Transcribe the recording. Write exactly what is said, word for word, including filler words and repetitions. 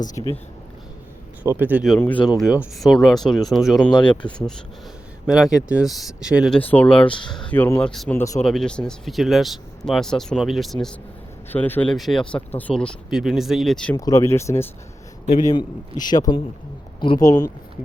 Gibi sohbet ediyorum. Güzel oluyor. Sorular soruyorsunuz, yorumlar yapıyorsunuz. Merak ettiğiniz şeyleri sorular, yorumlar kısmında sorabilirsiniz. Fikirler varsa sunabilirsiniz. Şöyle şöyle bir şey yapsak nasıl olur? Birbirinizle iletişim kurabilirsiniz. Ne bileyim, iş yapın, grup olun.